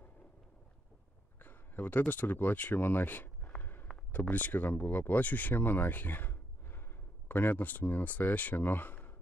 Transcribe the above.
А вот это, что ли, плачущие монахи? Табличка там была, плачущие монахи. Понятно, что не настоящая, но...